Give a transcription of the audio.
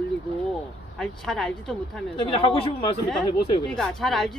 올리고 잘 알지도 못하면서 그냥 하고 싶은 말씀 다 해보세요. 그냥. 그러니까 잘 알지.